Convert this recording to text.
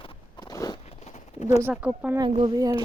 Do Zakopanego wyjeżdżam.